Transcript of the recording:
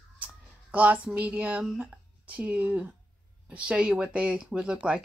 Gloss medium to show you what they would look like.